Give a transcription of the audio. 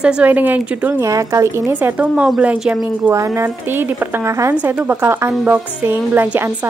Sesuai dengan judulnya, kali ini saya tuh mau belanja mingguan. Nanti di pertengahan saya tuh bakal unboxing belanjaan saya.